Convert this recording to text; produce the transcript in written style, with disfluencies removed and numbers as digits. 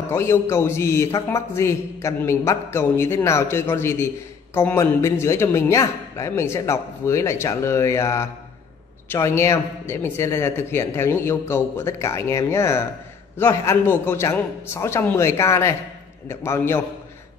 Có yêu cầu gì, thắc mắc gì, cần mình bắt cầu như thế nào, chơi con gì thì comment bên dưới cho mình nhá. Đấy, mình sẽ đọc với lại trả lời cho anh em để mình sẽ thực hiện theo những yêu cầu của tất cả anh em nhá. Rồi, ăn bồ câu trắng 610k này được bao nhiêu?